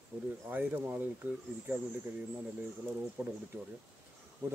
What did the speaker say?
ഒരു 1000 ആളുകൾക്ക് ഇരിക്കാൻ വേണ്ടി കഴിയുന്ന നിലയിലേക്കുള്ള ഒരു ഓപ്പൺ ഓഡിറ്റോറിയം, ഒരു